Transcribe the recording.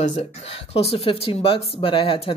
Was it close to 15 bucks, but I had 10.